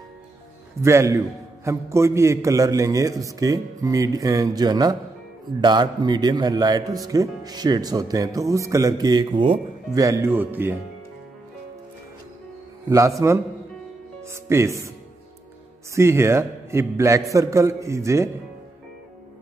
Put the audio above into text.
Value, हम कोई भी एक कलर लेंगे उसके जो है ना dark, medium and light उसके शेड्स होते हैं, तो उस कलर की एक वो वैल्यू होती है। Last one, space. See here, a black circle is a